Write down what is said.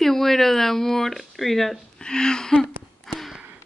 Que muero de amor. Mirad.